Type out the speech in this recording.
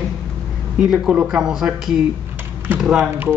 Y le colocamos aquí rango.